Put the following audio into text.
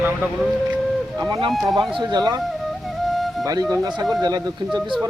নামটা বলুন। আমার নাম প্রভাংশু জেলা, বাড়ি গঙ্গাসাগর, জেলা দক্ষিণ 24।